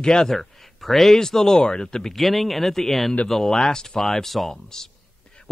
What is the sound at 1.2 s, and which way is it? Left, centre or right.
Speech, centre.